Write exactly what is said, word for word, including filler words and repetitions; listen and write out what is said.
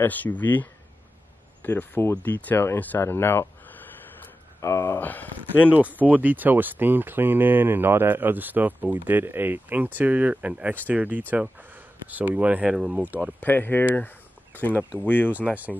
S U V. Did a full detail inside and out. Uh, didn't do a full detail with steam cleaning and all that other stuff, but we did a interior and exterior detail. So we went ahead and removed all the pet hair, cleaned up the wheels nice and